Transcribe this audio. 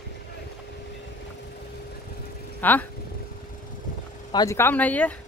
हाँ, आज काम नहीं है.